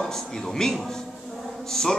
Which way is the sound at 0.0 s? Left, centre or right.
Centre.